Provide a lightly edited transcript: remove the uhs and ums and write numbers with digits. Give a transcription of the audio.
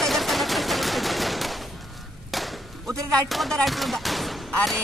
इधर से लेफ्ट से लेफ्ट से। उधर राइट को राइट को। अरे।